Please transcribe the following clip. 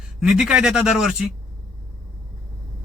निधी काय देता दरवर्षी?